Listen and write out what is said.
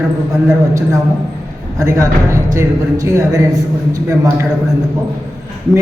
Group అందరూ వచ్చున్నాము. అది కాక హెచ్ఐవి గురించి, అవేర్నెస్ గురించి మేము మాట్లాడుకునేందుకు.